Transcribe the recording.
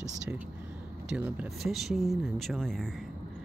Just to do a little bit of fishing, enjoy our